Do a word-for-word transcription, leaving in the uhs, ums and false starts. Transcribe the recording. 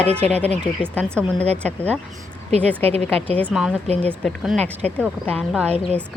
Curry చేయడం అయితే నేను చూపిస్తాను. సో ముందుగా చక్కగా పీసెస్కి అయితే ఇవి కట్ చేసేసి మాంసం క్లీన్ చేసి పెట్టుకుని, నెక్స్ట్ అయితే ఒక ప్యాన్లో ఆయిల్ వేసుకుని.